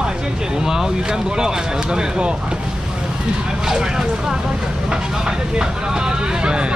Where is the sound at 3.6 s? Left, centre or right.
Centre.